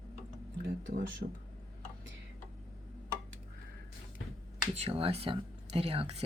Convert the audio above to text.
Для того, щоб почалася реакція.